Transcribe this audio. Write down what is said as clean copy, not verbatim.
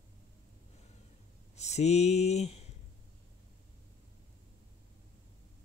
Si.